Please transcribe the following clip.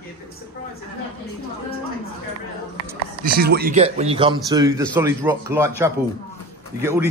This is what you get when you come to the Solid Rock Light Chapel. You get all these.